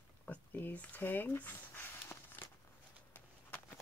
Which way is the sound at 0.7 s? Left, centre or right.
Left.